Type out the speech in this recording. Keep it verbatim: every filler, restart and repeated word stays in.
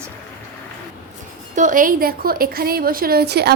তো এই দেখো, এখানেই বসে রয়েছে।